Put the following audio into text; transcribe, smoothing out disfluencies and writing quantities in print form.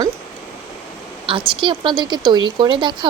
আজকে আপনাদেরকে তৈরি করে দেখা।